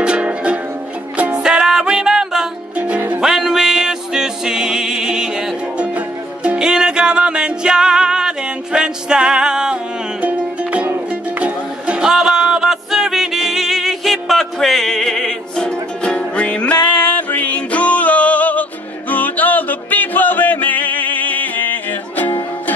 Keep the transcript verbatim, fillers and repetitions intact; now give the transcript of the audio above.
Said I remember when we used to see in a government yard in Trenchtown. Of all us serving the hypocrites, remembering good old, good old the people we met.